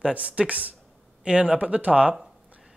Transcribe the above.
that sticks in up at the top.